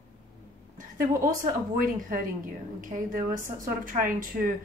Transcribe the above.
They were also avoiding hurting you, okay? They were sort of trying to